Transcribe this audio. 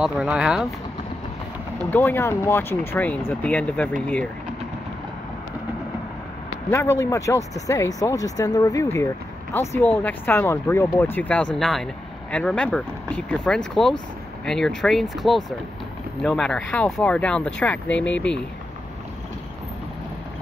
Father and I have. Going out and watching trains at the end of every year. Not really much else to say, so I'll just end the review here. I'll see you all next time on BrioBoy 2009. And remember, keep your friends close and your trains closer, no matter how far down the track they may be.